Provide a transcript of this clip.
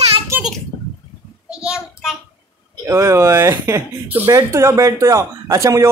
आके दिखा, तो ये उसका है। ओए ओए, तो बैठ तो जाओ, बैठ तो जाओ। अच्छा मुझे।